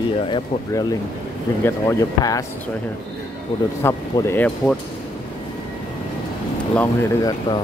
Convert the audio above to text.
The airport railing. You can get all your passes right here for the top for the airport. Along here they got